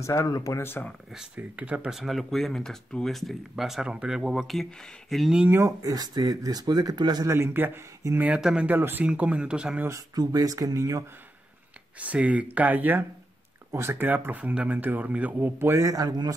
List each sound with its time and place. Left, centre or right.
0.0 s speech: left
0.6 s speech: left
1.1 s speech: centre
5.5 s speech: right
5.8 s speech: right
7.2 s speech: right
8.4 s speech: centre
8.6 s speech: right
9.8 s speech: right
12.0 s speech: centre
13.7 s speech: right
15.6 s speech: right